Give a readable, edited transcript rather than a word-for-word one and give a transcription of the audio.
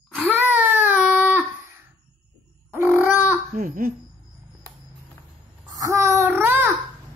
Ha. Ra. Khara.